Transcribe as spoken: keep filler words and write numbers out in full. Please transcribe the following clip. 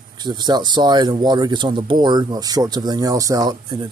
Because if it's outside and water gets on the board, well, it shorts everything else out and it